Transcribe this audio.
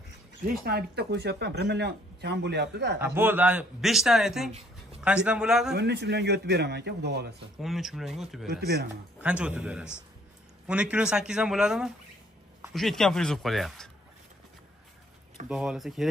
5 tani bitta qo'shyapman, 1 million kam bo'lyapti-da. Ha, bo'ldi, 5 tani ayting. Qanchadan bo'ladi? 13 millionga o'tib beraman aka, xudo xolasa. 13 millionga o'tib berasiz. O'tib beraman. Qancha o'tib berasiz? 12 million 800 dan bo'ladimi? O'sha aytgan pulingiz bo'lib qolyapti. Xudo xolasa.